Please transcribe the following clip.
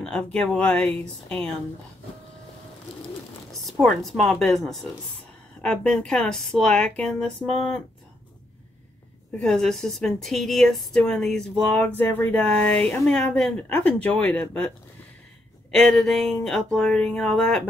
Of giveaways and supporting small businesses. I've been kind of slacking this month because it's just been tedious doing these vlogs every day. I mean, I've enjoyed it, but editing, uploading, and all that.